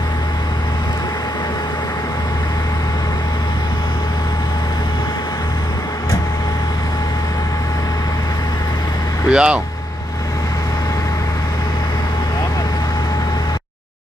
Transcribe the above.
Cuidado.